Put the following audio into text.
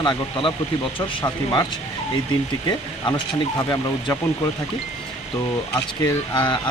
আগরতলা প্রতি বছর 7ই মার্চ এই দিনটিকে আনুষ্ঠানিকভাবে আমরা উদযাপন করে থাকি। তো আজকের।